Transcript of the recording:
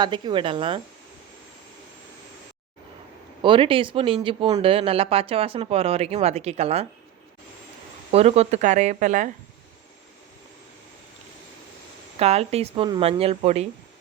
வதக்கி விடலாம். 1 டீஸ்பூன் இஞ்சி பூண்டு நல்லா பச்சை வாசனை போகிற வரைக்கும் வதக்கிக்கலாம். ஒரு கொத்து கறிவேப்பிலை, 1/4 டீஸ்பூன் மஞ்சள் பொடி.